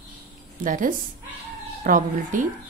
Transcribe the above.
That is probability.